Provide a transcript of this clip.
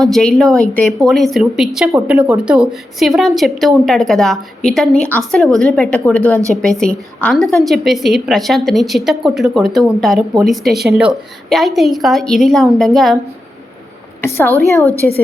జైల్లో అయితే పోలీసులు పిచ్చ కొట్టులు కొడుతూ శివరాం చెప్తూ ఉంటాడు కదా, ఇతన్ని అస్సలు వదిలిపెట్టకూడదు అని చెప్పేసి, అందుకని చెప్పేసి ప్రశాంత్ని చిత్త కొట్టుడు కొడుతూ ఉంటారు పోలీస్ స్టేషన్లో. అయితే ఇక ఇదిలా ఉండగా శౌర్య వచ్చేసి.